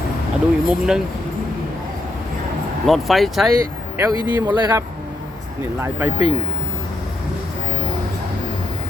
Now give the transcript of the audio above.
มาดูอีกมุมหนึ่ง หลอดไฟใช้ LED หมดเลยครับ นี่ลาย piping.